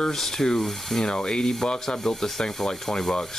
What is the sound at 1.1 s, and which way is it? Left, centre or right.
Speech, left.